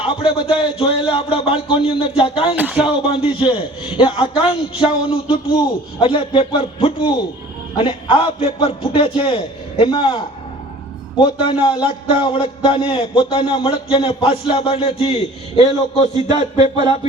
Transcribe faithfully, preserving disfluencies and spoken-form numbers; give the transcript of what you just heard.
આપણે બધાએ જોયેલા આપણા બાળકોની અંદર જે આકાંક્ષાઓ બાંધી છે, એ આકાંક્ષાઓનું તૂટવું એટલે પેપર ફૂટવું. અને આ પેપર ફૂટે છે એમાં પોતાના લાગતા વળગતાને, પોતાના મળતિયાને પાછલા બારણેથી એ લોકો સીધા જ પેપર આપી.